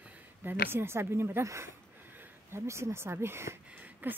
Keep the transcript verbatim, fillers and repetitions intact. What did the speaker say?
Dami sinasabi ni Madam. Dami sinasabi. Kasi